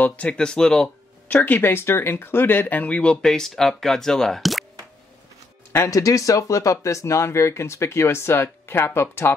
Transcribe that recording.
We'll take this little turkey baster included and we will baste up Godzilla. And to do so, flip up this non-very conspicuous cap up top.